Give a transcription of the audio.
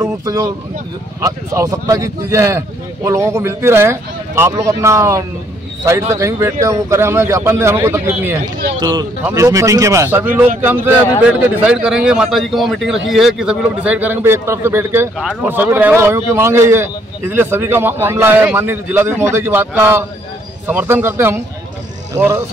रूप से जो आवश्यकता की चीजें हैं वो लोगों को मिलती रहे। आप लोग अपना साइड से कहीं बैठ के वो करें, हमें ज्ञापन दें, हमें कोई तकलीफ नहीं है। हम तो इस लोग मीटिंग के बाद सभी लोग हमसे अभी बैठ के डिसाइड करेंगे। माता जी की वहाँ मीटिंग रखी है कि सभी लोग डिसाइड करेंगे भाई एक तरफ से बैठ के, और सभी ड्राइवर भाइयों की मांग है ये, इसलिए सभी का मामला है। माननीय जिलाधिकारी महोदय की बात का समर्थन करते हैं हम और।